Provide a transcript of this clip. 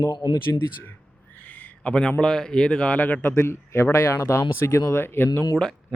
ഒന്ന് ചിന്തിച്ച്. അപ്പോൾ നമ്മൾ ഏത് കാലഘട്ടത്തിൽ എവിടെയാണ് താമസിക്കുന്നത് എന്നും കൂടെ.